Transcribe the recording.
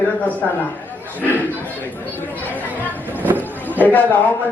फिरत असताना एका गावामध्ये.